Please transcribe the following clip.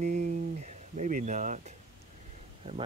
Maybe not.